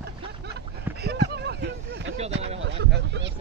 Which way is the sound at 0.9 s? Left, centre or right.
Right.